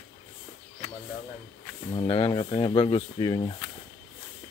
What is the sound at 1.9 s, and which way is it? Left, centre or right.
Speech, left.